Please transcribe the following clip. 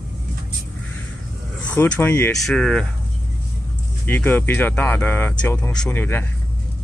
合川也是一个比较大的交通枢纽站。